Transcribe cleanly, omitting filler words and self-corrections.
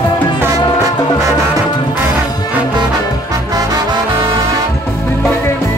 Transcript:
Ritmo que me